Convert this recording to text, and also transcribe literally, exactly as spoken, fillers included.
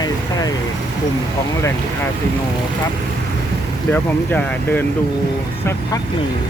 ไม่ใช่กลุ่มของแหล่งคาสิโนครับ เดี๋ยวผมจะเดินดูสักพักหนึ่ง